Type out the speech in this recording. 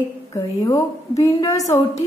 કયો ભીંડો સૌથી